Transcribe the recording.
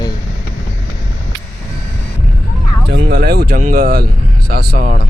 જંગલ આવ્યું, જંગલ સાસણ.